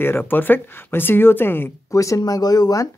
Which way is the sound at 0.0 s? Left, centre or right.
Left.